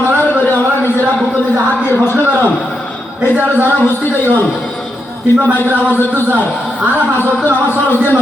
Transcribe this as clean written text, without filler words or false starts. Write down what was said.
অনরারে গরি, অনরা নিজেরা বুকর মধ্যে হাত দিয়ে প্রশ্ন গরন। এই যারা যারা উপস্থিত অইয়ন, কিংবা মাইকর আওয়াজ যেদ্দুর যার, আঁরা পাঁচ ওয়াক্ত নামাজ ফরজ দিয়ে ন